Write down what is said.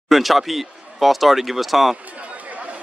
And chop heat. False started, give us time.